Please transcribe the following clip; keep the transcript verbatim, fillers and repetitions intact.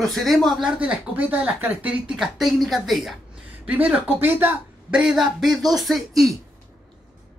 Procedemos a hablar de la escopeta, de las características técnicas de ella. Primero, escopeta Breda B doce I.